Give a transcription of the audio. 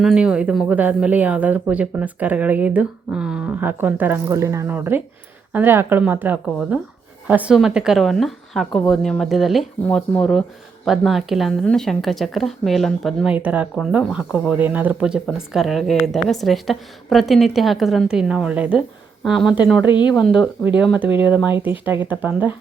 ನೀವು ಇದು ಮುಗಿದಾದ್ಮೇಲೆ ಯಾವುದಾದ್ರೂ ಪೂಜೆ ಪುನಸ್ಕಾರಗಳಿಗೆ ಇದು ಹಾಕುವಂಥ ರಂಗೋಲಿನ ನೋಡಿರಿ. ಅಂದರೆ ಆಕಳು ಮಾತ್ರ ಹಾಕ್ಕೋಬೋದು, ಹಸು ಮತ್ತು ಕರುವನ್ನು ಹಾಕ್ಕೋಬೋದು ನೀವು. ಮಧ್ಯದಲ್ಲಿ 33 ಪದ್ಮ ಹಾಕಿಲ್ಲ ಅಂದ್ರೂ ಶಂಖಚಕ್ರ ಮೇಲೊಂದು ಪದ್ಮ ಈ ಥರ ಹಾಕ್ಕೊಂಡು ಹಾಕ್ಕೋಬೋದು. ಏನಾದರೂ ಪೂಜೆ ಪುನಸ್ಕಾರಗಳಿಗೆ ಇದ್ದಾಗ ಶ್ರೇಷ್ಠ. ಪ್ರತಿನಿತ್ಯ ಹಾಕಿದ್ರಂತೂ ಇನ್ನೂ ಒಳ್ಳೆಯದು. ಮತ್ತು ನೋಡಿರಿ, ಈ ಒಂದು ವಿಡಿಯೋ ಮತ್ತು ವಿಡಿಯೋದ ಮಾಹಿತಿ ಇಷ್ಟ ಆಗಿತ್ತಪ್ಪ ಅಂದರೆ.